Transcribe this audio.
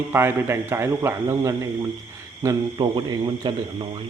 ไปแบ่งจ่ายลูกหลานแล้วเงินเองมันเงินตัวคุณเองมันจะเหลือน้อย